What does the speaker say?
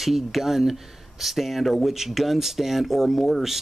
gun stand or which gun stand or mortar